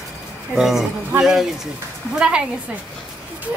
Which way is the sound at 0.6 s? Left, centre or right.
Centre.